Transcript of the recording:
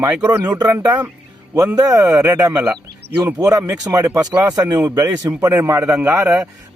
Micro ನ್ಯೂಟ್ರಂಟ ಒಂದು red ಆಮೆಲ ಇವನು ಪೂರಾ ಮಿಕ್ಸ್ ಮಾಡಿ ಫಸ್ಟ್ ಕ್ಲಾಸ್ ನೀವು ಬೆಳೆ ಸಿಂಪಡಣೆ ಮಾಡಿದಂಗಾರ.